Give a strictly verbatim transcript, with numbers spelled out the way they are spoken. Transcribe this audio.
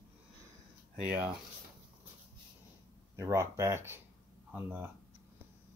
They, uh, they rock back on the.